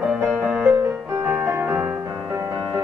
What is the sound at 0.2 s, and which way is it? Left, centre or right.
Music, centre.